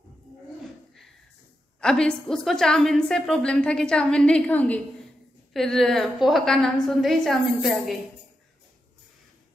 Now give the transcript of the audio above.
अभी उसको चाउमीन से प्रॉब्लम था कि चाउमीन नहीं खाऊंगी, फिर पोहा का नाम सुनते ही चाउमीन पे आ गई।